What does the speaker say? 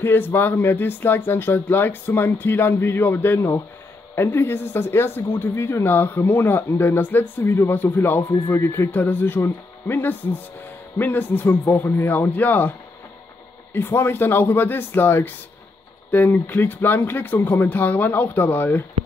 Okay, es waren mehr Dislikes anstatt Likes zu meinem Tilan-Video, aber dennoch. Endlich ist es das erste gute Video nach Monaten, denn das letzte Video, was so viele Aufrufe gekriegt hat, das ist schon mindestens 5 Wochen her. Und ja, ich freue mich dann auch über Dislikes, denn Klicks bleiben Klicks und Kommentare waren auch dabei.